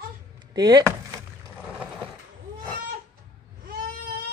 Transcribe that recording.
Dek.